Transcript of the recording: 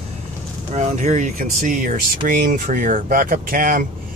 Around here you can see your screen for your backup cam.